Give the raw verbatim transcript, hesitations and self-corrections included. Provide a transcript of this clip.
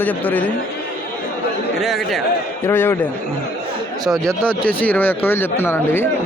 చెప్తారు ఇది? ఇరవై ఒకటి. ఇరవై ఒకటి. సో జత వచ్చేసి ఇరవై ఒక్క వేలు చెప్తున్నారండి ఇవి.